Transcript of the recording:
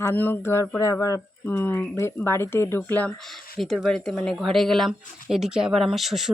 হাত মুখ ধোয়ার পরে আবার বাড়িতে ঢুকলাম, ভিতর বাড়িতে মানে ঘরে গেলাম। এদিকে আবার আমার শ্বশুর।